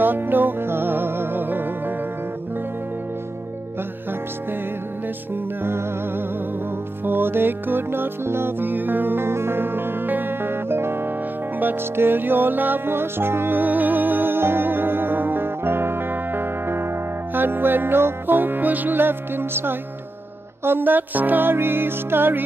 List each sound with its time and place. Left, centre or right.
0.0 s music: right
5.3 s music: right